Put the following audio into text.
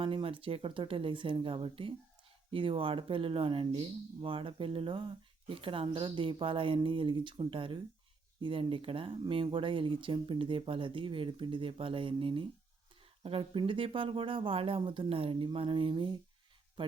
అని మరి చీకటితోటే లెగిసాను కాబట్టి. ఇది వాడపల్లిలోనండి. వాడపల్లిలో ఇక్కడ అందరూ దీపాలు అవన్నీ వెలిగించుకుంటారు. ఇదండి ఇక్కడ మేము కూడా వెలిగించాము పిండి దీపాలు, అది వేడి పిండి దీపాలు అవన్నీ. అక్కడ పిండి దీపాలు కూడా వాళ్ళే అమ్ముతున్నారండి. మనం ఏమీ.